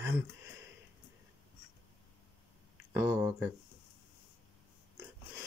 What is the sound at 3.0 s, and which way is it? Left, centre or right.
Speech, centre.